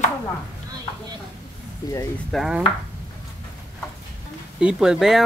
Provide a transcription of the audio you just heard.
Y ahí está. Y pues vean.